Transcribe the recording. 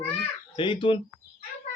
हे इथून.